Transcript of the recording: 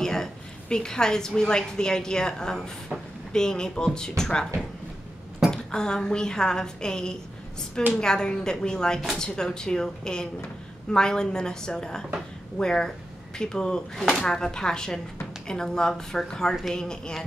Because we liked the idea of being able to travel. We have a spoon gathering that we like to go to in Milan, Minnesota, where people who have a passion and a love for carving and